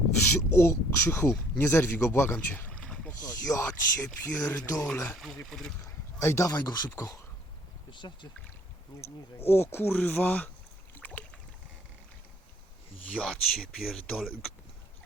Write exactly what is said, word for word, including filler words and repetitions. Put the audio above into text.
Wrzy- O, Krzychu, nie zerwij go, błagam cię. Ja cię pierdolę. Niżej pod rybkę. Ej, dawaj go szybko. Jeszcze? Czy niżej? O kurwa. Ja cię pierdolę.